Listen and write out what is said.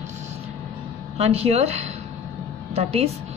And here, that is